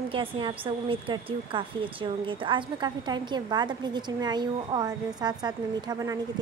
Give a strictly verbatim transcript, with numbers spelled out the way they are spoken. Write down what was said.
कैसे हैं आप सब? उम्मीद करती हूँ काफ़ी अच्छे होंगे। तो आज मैं काफ़ी टाइम के बाद अपने किचन में आई हूँ और साथ साथ में मीठा बनाने की।